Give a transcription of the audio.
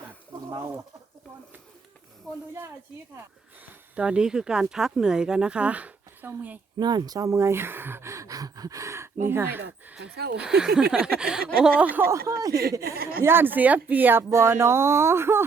มันเบา คนดูย่าอาชีค่ะ ตอนนี้คือการพักเหนื่อยกันนะคะ เศร้าเมื่อย นั่นเศร้าเมื่อย นี่ค่ะ เมื่อยดอกทางเศร้า โอ้ยย่านเสียเปรียบบ่เนาะ